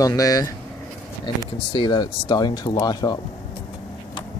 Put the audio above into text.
On there, and you can see that it's starting to light up.